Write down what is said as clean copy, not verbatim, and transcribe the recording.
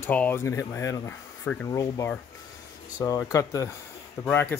Tall, I was gonna hit my head on the freaking roll bar. So I cut the brackets.